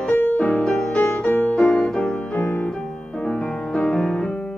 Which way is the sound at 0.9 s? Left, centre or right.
Centre.